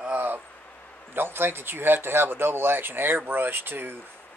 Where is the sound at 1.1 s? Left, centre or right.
Right.